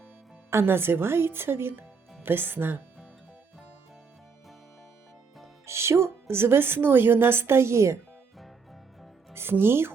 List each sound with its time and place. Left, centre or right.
0.7 s a woman's voice: right
5.6 s speech: right
9.3 s speech: right